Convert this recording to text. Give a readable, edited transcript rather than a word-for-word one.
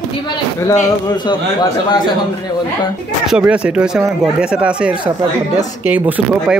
ধৰি লওক চব ৱালপেপাৰ আছে এখন ধুনীয়া ৱালপেপাৰ। চ' বিৰাজ, এইটো হৈছে মানে গডৰেজ এটা আছে, এইটো চাওক গডৰেজ, কেই বস্তু থ'ব পাৰি।